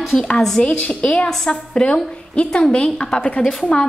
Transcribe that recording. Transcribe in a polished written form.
Aqui azeite e açafrão e também a páprica defumada.